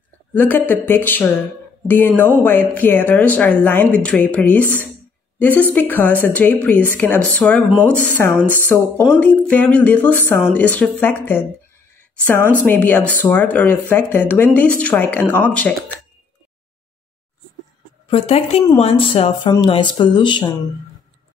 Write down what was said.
Look at the picture. Do you know why theaters are lined with draperies? This is because the draperies can absorb most sounds, so only very little sound is reflected. Sounds may be absorbed or reflected when they strike an object. Protecting oneself from noise pollution.